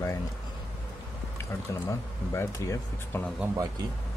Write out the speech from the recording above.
Line. அடுத்து நம்ம பேட்டரியை ஃபிக்ஸ் பண்ணது தான் பாக்கி.